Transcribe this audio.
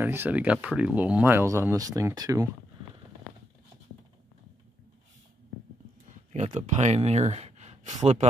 He said he got pretty low miles on this thing too. You got the Pioneer flip.